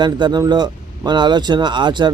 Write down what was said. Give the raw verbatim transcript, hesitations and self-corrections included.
ఇలాంటి తరుణంలో మన ఆలోచన, ఆచరణ.